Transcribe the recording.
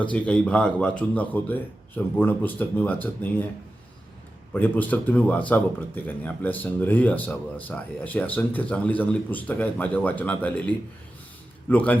काही भाग वाचून दाखवतोय. संपूर्ण पुस्तक मी वाचत नाही आहे, पण हे पुस्तक तुम्ही वाचावं प्रत्येकाने, आपल्या संग्रही असावं असं आहे. अशी असंख्य चांगली चांगली पुस्तकं आहेत माझ्या वाचनात आलेली. लोकांची.